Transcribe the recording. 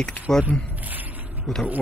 Worden oder.